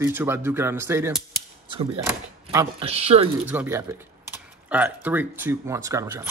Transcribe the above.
These two about to duke it out in the stadium. It's going to be epic. I assure you it's going to be epic. All right, 3, 2, 1, subscribe to my channel.